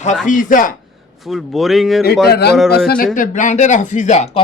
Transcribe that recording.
হাফিজা। ফুল boring এর work এটা রং করা রয়েছে। একটা ব্র্যান্ডের হাফিজা।